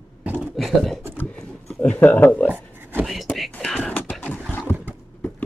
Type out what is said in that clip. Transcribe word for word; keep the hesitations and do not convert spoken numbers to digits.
I was like, please pick up.